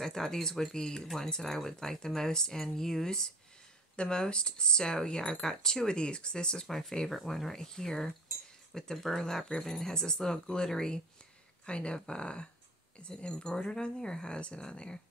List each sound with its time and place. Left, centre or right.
0.0 s speech: centre
6.7 s speech: centre